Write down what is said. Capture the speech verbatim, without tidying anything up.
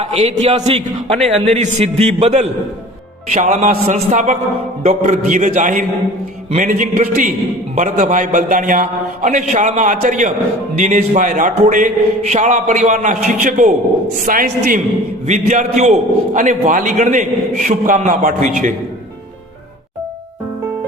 ઐતિહાસિક અને અનેરી સિદ્ધિ બદલ શાળાના સંસ્થાપક ડોક્ટર ધીરજ આહિર, મેનેજિંગ ટ્રસ્ટી ભરતભાઈ બલદાણિયા અને શાળાના આચાર્ય દિનેશભાઈ રાઠોડે શાળા પરિવારના શિક્ષકો, સાયન્સ ટીમ, વિદ્યાર્થીઓ અને વાલીગણને શુભકામના પાઠવી છે.